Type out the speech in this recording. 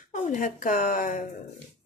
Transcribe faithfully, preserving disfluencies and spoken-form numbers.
أو هكا.